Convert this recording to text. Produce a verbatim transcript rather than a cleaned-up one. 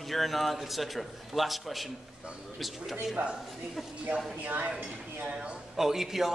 You're not, et cetera. Last question, Mister What do you think about, do you think E L P I or E P I L? Oh, E P L.